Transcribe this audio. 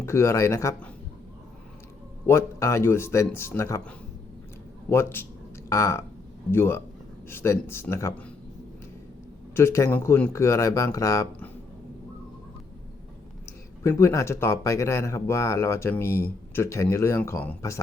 คืออะไรนะครับ What are your strengths นะครับ What are your strengths นะครับ จุดแข็งของคุณคืออะไรบ้างครับ เพื่อนๆอาจจะตอบไปก็ได้นะครับว่าเราอาจจะมีจุดแข็งในเรื่องของภาษา